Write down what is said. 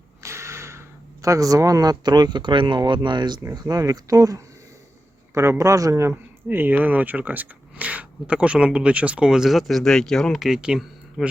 Так звана тройка Крайнова, одна із них. Да? Віктор, Преображення і Ювілей Новочеркаська. Також вона буде частково зрізатись деякі гронки, які вже.